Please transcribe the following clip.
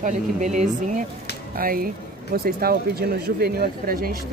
Olha que belezinha. Aí, vocês estavam pedindo juvenil aqui pra gente.